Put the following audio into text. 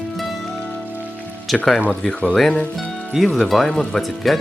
Чекаємо 2 хвилини і вливаємо 25